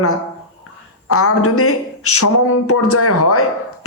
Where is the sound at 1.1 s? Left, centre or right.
Left.